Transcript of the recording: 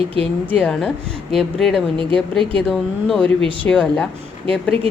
കെഞ്ചുകയാണ് ഗബ്രിയുടെ മുന്നിൽ. ഗബ്രിക്ക് ഇതൊന്നും ഒരു വിഷയമല്ല. ഗബ്രിക്ക്.